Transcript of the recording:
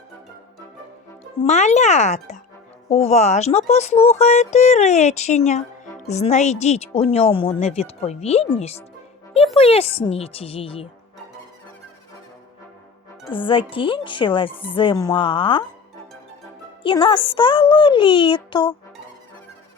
Малята, уважно послухайте речення, знайдіть у ньому невідповідність і поясніть її. Закінчилась зима і настало літо.